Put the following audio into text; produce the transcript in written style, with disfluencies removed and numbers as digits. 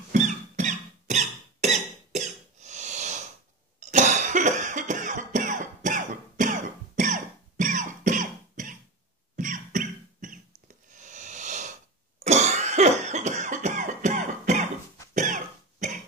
(no speech)